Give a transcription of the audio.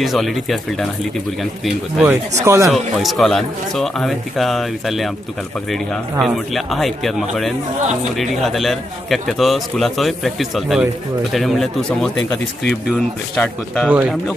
Is already त्या फिल्डान आसली, ती भुरग्यांक ट्रेन करता. स्कॉलान. हय, स्कॉलान. सो हांवें तिका विचारलें, तूं घालपाक रेडी आहा? तेणें म्हटलें, आहा एक तियात्र म्हाका कडेन, तूं रेडी आहा जाल्यार, कित्याक तेचो स्कुलाचोय प्रॅक्टीस चलताली. सो तेणें म्हणलें, तूं समज तांकां ती स्क्रिप्ट दिवन स्टार्ट करता. म्हणलें.